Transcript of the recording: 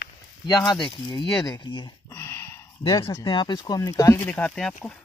यहाँ देखिए, ये देखिए, देख सकते हैं आप, इसको हम निकाल के दिखाते हैं आपको।